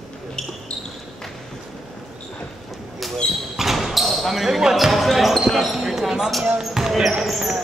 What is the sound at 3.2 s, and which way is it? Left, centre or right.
Speech, left.